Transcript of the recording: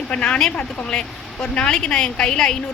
இப்போ நானே பார்த்துக்கோங்களேன், ஒரு நாளைக்கு நான் என் கையில் 500.